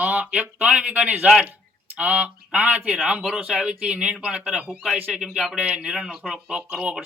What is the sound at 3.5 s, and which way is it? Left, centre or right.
Speech, centre.